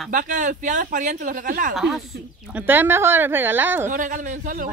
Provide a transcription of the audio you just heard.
Va que el fiado es pariente los regalados. Ah, sí. Entonces mejor el regalado. No regálame un solo.